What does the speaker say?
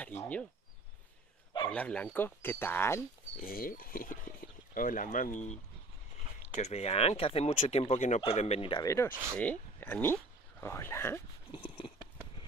Cariño. Hola, Blanco, ¿qué tal? ¿Eh? Hola, mami. Que os vean, que hace mucho tiempo que no pueden venir a veros, ¿eh? ¿A mí? Hola.